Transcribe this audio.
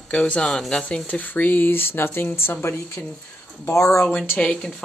goes on. Nothing to freeze, nothing somebody can borrow and take and